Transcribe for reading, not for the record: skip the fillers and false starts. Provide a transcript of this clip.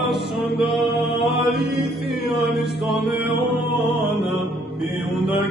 Άσοντα αλήθειαν εις τον αιώνα, ποιούντα.